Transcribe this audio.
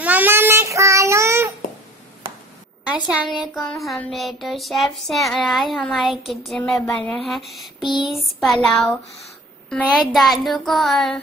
मामा मैं खा लूं। अस्सलाम वालेकुम, हम लेटो शेफ्स हैं और आज हमारे किचन में बने हैं पीस पुलाव। मेरे दादू को और।